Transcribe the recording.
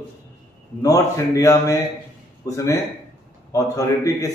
North India में उसने authority के।